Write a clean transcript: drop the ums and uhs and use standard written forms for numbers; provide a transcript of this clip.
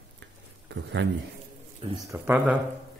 Kochani, listopada.